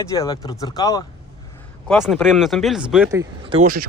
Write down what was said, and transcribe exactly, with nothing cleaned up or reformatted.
Електродзеркала. Класний, приємний автомобіль, збитий, ТОшечку.